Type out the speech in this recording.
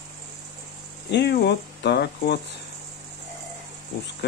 И вот так вот пускай.